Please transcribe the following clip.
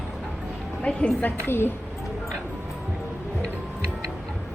ไม่ถึงสักที